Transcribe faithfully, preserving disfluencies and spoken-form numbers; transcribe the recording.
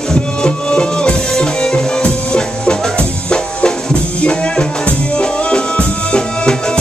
Quiera Dios.